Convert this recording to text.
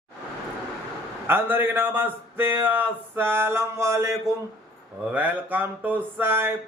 అందరికి నమస్తే, అస్సలం వాలేకుం. Welcome to Sai.